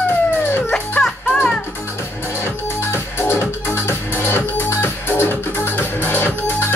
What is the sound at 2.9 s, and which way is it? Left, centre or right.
Music, left.